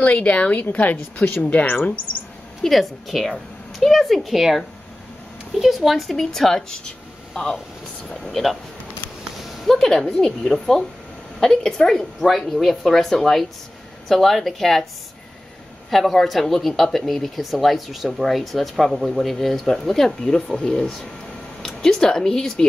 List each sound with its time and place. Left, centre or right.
0.0 s speech: left
2.6 s speech: centre
5.6 s speech: centre
8.1 s speech: centre
9.5 s a sound: centre
9.8 s speech: centre
15.9 s speech: centre